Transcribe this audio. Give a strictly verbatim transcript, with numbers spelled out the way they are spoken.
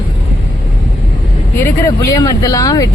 இருக்கிற புளிய மரத்தெல்லாம் வெட்டி.